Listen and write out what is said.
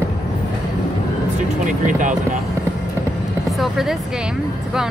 Let's do 23,000 now. So for this game,